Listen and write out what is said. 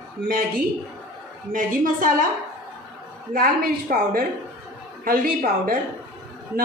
Maggi, Maggi मसाला, लाल मिर्च powder, हल्दी powder.